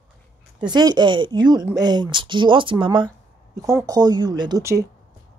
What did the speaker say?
They say you Juju Austin mama, you can't call Yul Edochie.